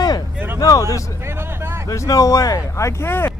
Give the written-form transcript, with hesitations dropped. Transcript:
No, there's no way. I can't.